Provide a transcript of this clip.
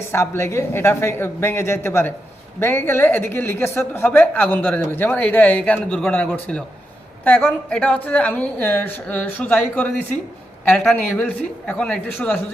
চাপ লেগে এটা ভেঙে যেতে পারে। ভেঙে গেলে এদিকে লিকেজ হবে, আগুন ধরে যাবে। যেমন এইটা এখানে দুর্ঘটনা ঘটছিল। তা এখন এটা হচ্ছে যে আমি সোজাই করে দিছি, এলটা নিয়ে ফেলছি, এখন এটা সোজাসুজি।